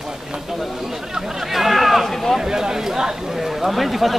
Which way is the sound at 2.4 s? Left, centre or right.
Centre.